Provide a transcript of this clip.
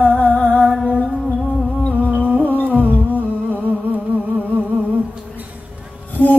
น